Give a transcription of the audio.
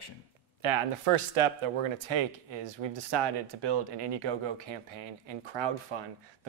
Yeah, and the first step that we're going to take is we've decided to build an Indiegogo campaign and crowdfund the